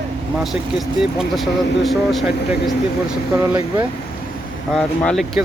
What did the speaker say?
মাসিক কিস্তি 50,260টা কিস্তি পরিশোধ করা লাগবে। আর মালিককে।